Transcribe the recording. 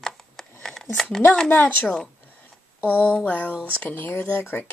It's not natural. All werewolves can hear their cricket.